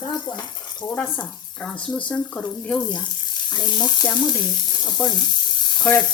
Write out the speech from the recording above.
आपण थोडासा ट्रान्सलुसंट करून घेऊया आणि मग त्यामध्ये आपण हळद.